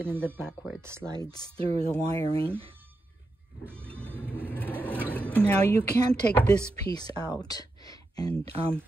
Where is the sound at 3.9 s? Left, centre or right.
Centre.